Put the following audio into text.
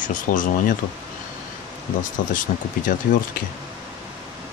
Ничего сложного нету. Достаточно купить отвертки.